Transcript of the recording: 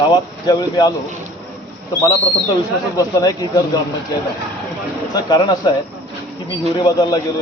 गावात ज्यावेळी मी आलो तर मला प्रथमतः विश्वासच बसला नाही की ही ग्रामपंचायत आहे. त्याचं कारण असं आहे की मी हिवरे बाजारला गेलो.